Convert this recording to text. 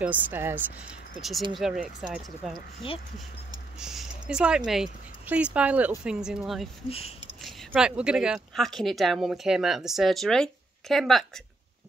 Stairs, which he seems very excited about. Yep. He's like me. Please buy little things in life. Right, we're going to go. Hacking it down when we came out of the surgery. Came back.